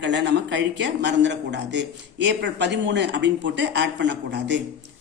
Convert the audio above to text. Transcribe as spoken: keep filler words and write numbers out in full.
நம்ம கழிக்க மறந்துடக்கூடாது. ஏப்ரல் பதிமூணு அப்படின்னு போட்டு ஆட் பண்ணக்கூடாது.